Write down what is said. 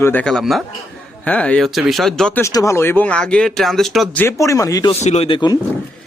দেখালাম না। হ্যাঁ, এই হচ্ছে বিষয়, যথেষ্ট ভালো। এবং আগে ট্রানজিস্টর যে পরিমাণ হিট হচ্ছিল, দেখুন।